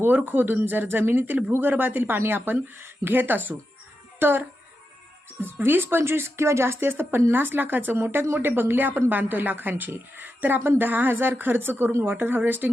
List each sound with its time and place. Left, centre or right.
0.3 s a woman's voice: right
7.3 s a woman's voice: right